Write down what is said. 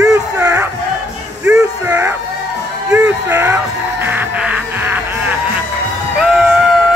Yusef! Yusef! Yusef!